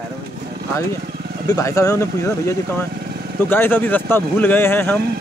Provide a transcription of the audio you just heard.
आ गई है। अभी भाई साहब हैं, उन्हें पूछा था भैया जी कहाँ है। तो गाइस अभी रास्ता भूल गए हैं हम।